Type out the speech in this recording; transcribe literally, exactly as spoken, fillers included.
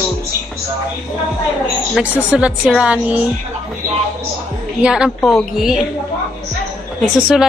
Nagsusulat si Rani. Yan ang pogi. Nagsusulat.